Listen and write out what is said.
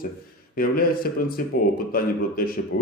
Виявляється принципово питання про те, що